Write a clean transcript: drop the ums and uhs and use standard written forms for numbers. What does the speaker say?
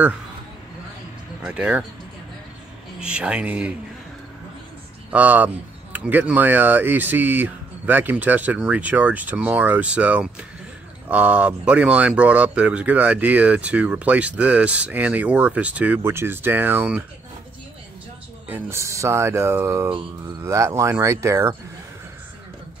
Right there. Shiny. I'm getting my AC vacuum tested and recharged tomorrow, so a buddy of mine brought up that it was a good idea to replace this and the orifice tube, which is down inside of that line right there.